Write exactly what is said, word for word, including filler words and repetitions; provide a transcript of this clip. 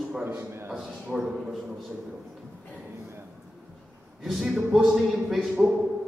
Christ as his Lord and personal Savior. You see the posting in Facebook?